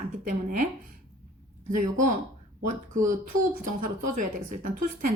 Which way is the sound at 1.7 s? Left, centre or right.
Right.